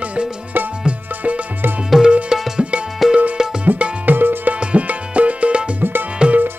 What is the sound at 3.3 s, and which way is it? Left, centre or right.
Music, right.